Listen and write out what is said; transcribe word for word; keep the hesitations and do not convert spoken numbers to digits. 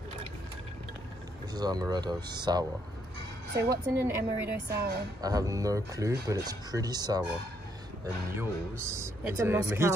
This is amaretto sour. So what's in an amaretto sour? I have no clue, but it's pretty sour. And yours is It's a Moscow.